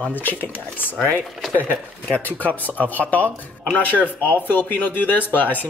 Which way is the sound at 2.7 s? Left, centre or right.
Left.